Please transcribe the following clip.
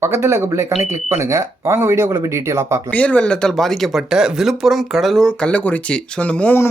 பக்கத்தில் இருக்க பெல் ஐக்கானை கிளிக் பண்ணுங்கள். வாங்க வீடியோக்குள்ள போய் டீட்டெயிலாக பார்க்கலாம். புயல் வெள்ளத்தால் பாதிக்கப்பட்ட விழுப்புரம், கடலூர், கள்ளக்குறிச்சி, ஸோ இந்த மூணு